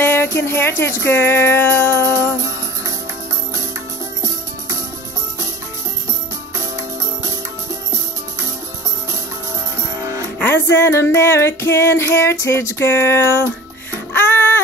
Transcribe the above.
American Heritage Girl. As an American Heritage Girl, I